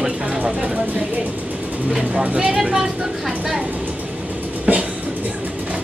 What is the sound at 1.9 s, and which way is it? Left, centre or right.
Speech, centre.